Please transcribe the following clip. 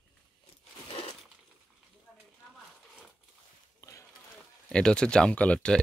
এটা হচ্ছে জাম কালারটা।